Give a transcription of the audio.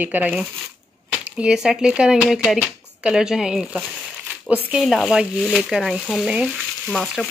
लेकर आई हूँ, ये सेट लेकर आई हूँ एक्रेलिक कलर जो है इनका। उसके अलावा ये लेकर आई हूँ मैं मास्टर।